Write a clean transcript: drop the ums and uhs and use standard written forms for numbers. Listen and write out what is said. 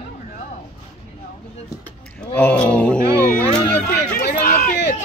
Oh, no. Wait on your pitch. Wait on your pitch.